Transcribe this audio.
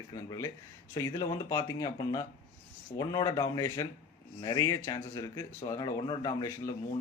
இருக்குது நண்பர்களே. ஸோ இதில் வந்து பார்த்தீங்க அப்படின்னா ஒன்னோட டாமினேஷன் நிறைய சான்சஸ் இருக்குது. ஸோ அதனால் ஒன்னோட டாமினேஷனில் 3.